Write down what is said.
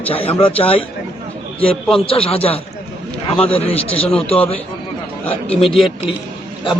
আমরা চাই যে 50,000 আমাদের রেজিস্ট্রেশন হতে হবে ইমিডিয়েটলি।